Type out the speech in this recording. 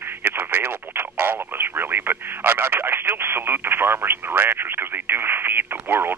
It's available to all of us, really. But I still salute the farmers and the ranchers because they do feed the world.